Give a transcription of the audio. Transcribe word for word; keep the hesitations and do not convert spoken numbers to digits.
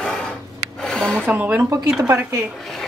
Vamos a mover un poquito para que